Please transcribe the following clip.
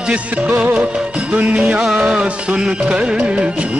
जिसको दुनिया सुनकर।